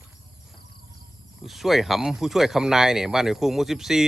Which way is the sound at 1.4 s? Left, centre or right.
Centre.